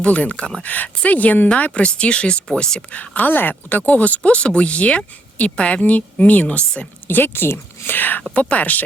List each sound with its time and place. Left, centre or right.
0.0 s a woman's voice: left; by 2.8 s centre
3.2 s speech: left
7.1 s speech: left
8.3 s speech: left